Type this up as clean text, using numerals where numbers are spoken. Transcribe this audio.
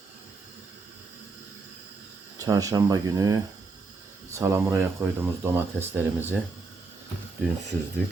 Çarşamba günü salamuraya koyduğumuz domateslerimizi dün süzdük.